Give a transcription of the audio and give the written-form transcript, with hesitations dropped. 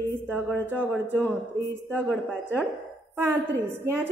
તગડ ચોગડ 34, તગડ પાછળ 35. ક્યાં છે?